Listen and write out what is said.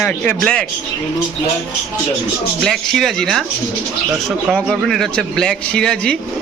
হ্যাঁ, black black সিরাজি না? দর্শক ক্ষমা করবেন, এটা হচ্ছে ব্ল্যাক সিরাজি।